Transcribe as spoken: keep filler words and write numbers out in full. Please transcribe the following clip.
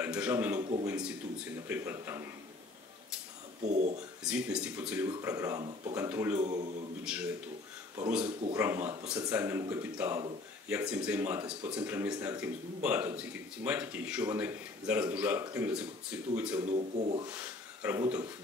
Державної наукової інституції, наприклад, там по звітності по цільових програмах, по контролю бюджету, по розвитку громад, по соціальному капіталу, як цим займатися, по центрам місної активності. Ну, багато цих тематики, що вони зараз дуже активно цитуються в наукових роботах.